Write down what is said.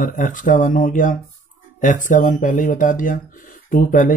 और x का 1 हो गया, x का 1 पहले ही बता दिया, 2 पहले।